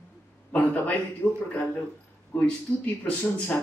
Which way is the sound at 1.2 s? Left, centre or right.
Left.